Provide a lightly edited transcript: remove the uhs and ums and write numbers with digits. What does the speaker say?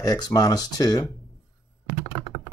X minus 2.